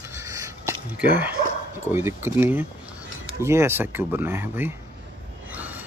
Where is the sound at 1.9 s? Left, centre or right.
Centre.